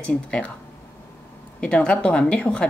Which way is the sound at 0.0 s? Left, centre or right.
Centre.